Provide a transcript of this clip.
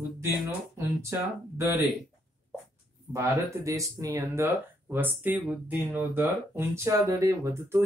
વૃદ્ધિનો ઊંચા દરે, ભારત દેશની અંદર વસ્તી વૃદ્ધિનો દર ઊંચા દરે વધતો.